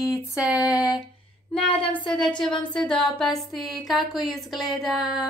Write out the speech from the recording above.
Nadam se da će vam se dopasti kako izgleda.